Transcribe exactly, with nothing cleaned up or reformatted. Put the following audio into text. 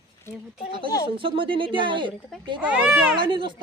आता जे संसदमध्ये नेते आहेत ते तर अर्धे अडाणीच असतात.